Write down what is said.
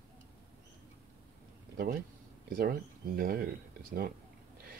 The way? Is that right? No, it's not.